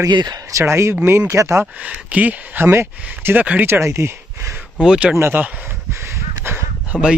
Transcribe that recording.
ये चढ़ाई मेन क्या था कि हमें सीधा खड़ी चढ़ाई थी, वो चढ़ना था भाई।